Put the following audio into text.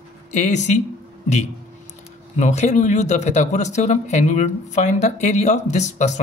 ACD. Now here we will use the Pythagoras theorem and we will find the area of this first one.